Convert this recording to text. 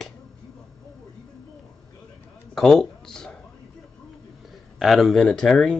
Colts. Adam Vinatieri,